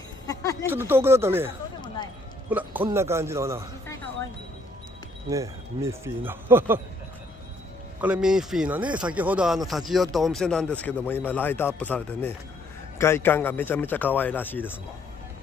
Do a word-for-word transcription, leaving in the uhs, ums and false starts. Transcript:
ちょっと遠くなったね。そうでもない。ほら、こんな感じだな。実際可愛い。ね、ミッフィーのこれミッフィーのね、先ほどあの立ち寄ったお店なんですけども、今ライトアップされてね、外観がめちゃめちゃ可愛らしいですもん。